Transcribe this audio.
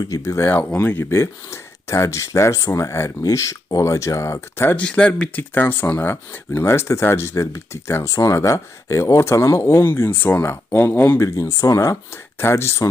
Gibi veya 10'u gibi tercihler sona ermiş olacak. Tercihler bittikten sonra, üniversite tercihleri bittikten sonra da ortalama 10 gün sonra, 10-11 gün sonra tercih